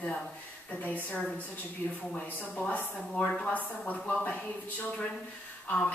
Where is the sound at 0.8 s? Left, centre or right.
Left.